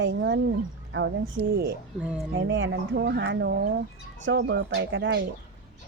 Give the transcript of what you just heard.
เงิน เอาจั่งซี้ แม่น ให้แม่นั่นโทรหาหนู โซ่เบอร์ไปก็ได้